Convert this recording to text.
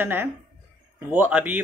है वो अभी।